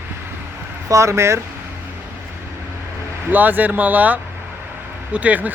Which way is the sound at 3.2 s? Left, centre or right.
Right.